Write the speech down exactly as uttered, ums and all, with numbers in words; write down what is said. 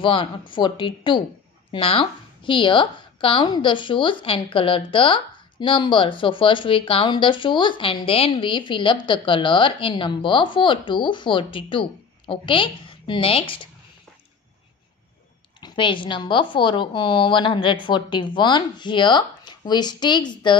One forty-two. Now here count the shoes and color the number. So first we count the shoes and then we fill up the color in number four to forty-two. Okay. Next, page number four, uh, one hundred forty-one. Here we stick the